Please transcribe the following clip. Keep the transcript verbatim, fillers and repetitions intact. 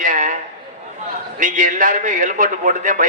நீங்க எல்லாருமே ஹெல்மெட் போட்டு தான்.